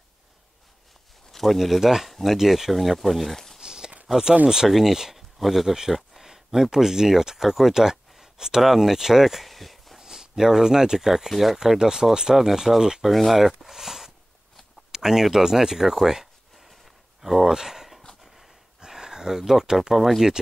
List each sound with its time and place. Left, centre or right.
1.3 s speech: centre
2.0 s speech: centre
3.6 s a sound: centre
4.6 s speech: centre
9.5 s a sound: centre
9.9 s speech: centre
11.5 s speech: centre
13.1 s speech: centre
14.9 s a sound: centre
18.2 s dog: centre
18.8 s a sound: centre
19.9 s speech: centre